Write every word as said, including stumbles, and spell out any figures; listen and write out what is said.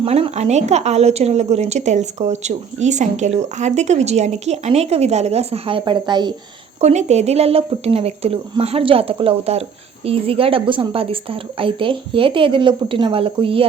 మనం అనేక ఆలోచనల గురించి తెలుసుకోవచ్చు. ఈ సంఖ్యలు ఆర్థిక విజయానికి అనేక విధాలుగా సహాయపడతాయి. కొన్ని తేదీలలో పుట్టిన వ్యక్తులు మహర్జాతకులు అవుతారు. ఈజీగా డబ్బు సంపాదిస్తారు. అయితే ఏ తేదీల్లో పుట్టిన వాళ్ళకు ఈ